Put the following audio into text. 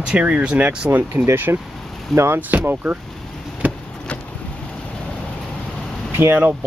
Interior's in excellent condition. Non-smoker. Piano.